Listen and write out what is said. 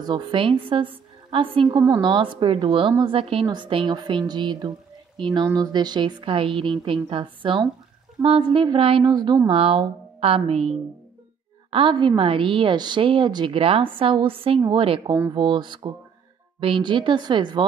Ofensas, assim como nós perdoamos a quem nos tem ofendido. E não nos deixeis cair em tentação, mas livrai-nos do mal. Amém. Ave Maria, cheia de graça, o Senhor é convosco. Bendita sois vós